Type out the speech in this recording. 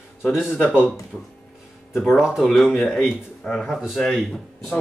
So this is the Borotto Lumia 8, and I have to say, so